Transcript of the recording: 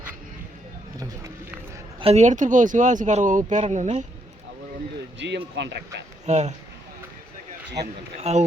அது எடுத்துருக்க சிவாசிக்கார பேர் என்னன்னு? அவர் வந்து GM contractor. ஆ. GM contractor.